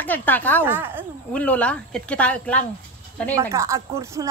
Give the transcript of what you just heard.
Agtakaw. Wen, Lola, kitkitaek lang. Tani, baka agkurso.